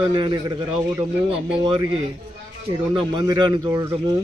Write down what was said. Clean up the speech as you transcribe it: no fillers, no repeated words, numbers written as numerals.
నేను ఇక్కడికి రావడము, అమ్మవారికి ఇక్కడ ఉన్న మందిరాన్ని చూడటము.